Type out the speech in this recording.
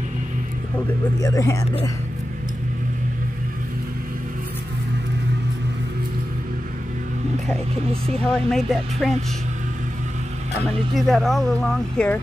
Hold it with the other hand. Okay, can you see how I made that trench? I'm going to do that all along here.